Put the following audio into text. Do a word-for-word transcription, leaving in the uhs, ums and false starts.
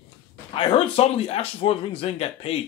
I heard some of the extras for Lord of the Rings didn't get paid.